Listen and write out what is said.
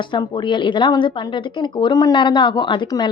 ரசம், பொரியல் இதெல்லாம் வந்து பண்ணுறதுக்கு எனக்கு 1 மணி நேரம் தான் ஆகும். அதுக்கு மேலே.